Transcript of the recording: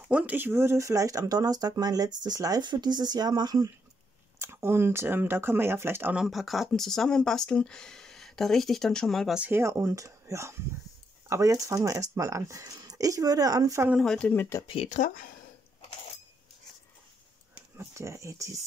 Und ich würde vielleicht am Donnerstag mein letztes Live für dieses Jahr machen. Und da können wir ja vielleicht auch noch ein paar Karten zusammenbasteln. Da richte ich dann schon mal was her und ja. Aber jetzt fangen wir erstmal an. Ich würde anfangen heute mit der Petra. Mit der ATC.